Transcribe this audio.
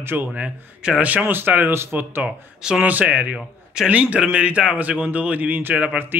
Ragione? Cioè, lasciamo stare lo sfottò, sono serio. Cioè, l'Inter meritava secondo voi di vincere la partita?